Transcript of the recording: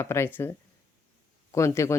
वापरायचं, कोणते कोणते.